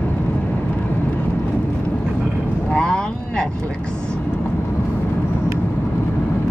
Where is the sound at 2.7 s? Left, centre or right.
Centre.